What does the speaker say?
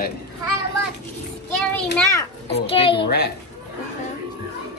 Hey, look, scary mouse. Oh, a big rat.